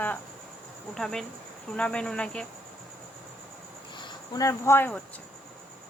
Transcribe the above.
উঠাবেন, শোনাবেন ওনাকে। ওনার ভয় হচ্ছে।